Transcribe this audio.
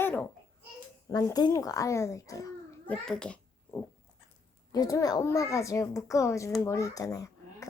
만드는 거 알려드릴게요. 예쁘게. 요즘에 엄마가 제가 묶어주는 머리 있잖아요. 그.